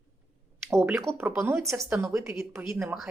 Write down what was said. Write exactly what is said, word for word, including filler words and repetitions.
обліку пропонується встановити відповідний механізм.